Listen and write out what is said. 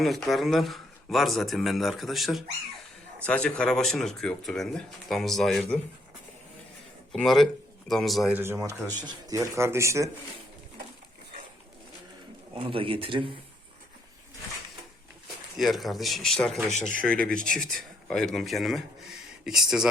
Irklarından var zaten bende arkadaşlar. Sadece karabaşın ırkı yoktu bende. Damızda ayırdım. Bunları damızda ayıracağım arkadaşlar. Diğer kardeş de onu da getireyim. Diğer kardeş işte arkadaşlar, şöyle bir çift ayırdım kendime. İkisi de zaten.